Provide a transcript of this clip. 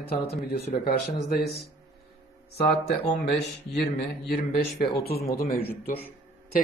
Tanıtım videosuyla karşınızdayız. Saatte 15, 20, 25 ve 30 modu mevcuttur. Tek